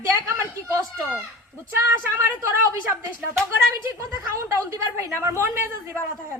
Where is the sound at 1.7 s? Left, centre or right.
Right.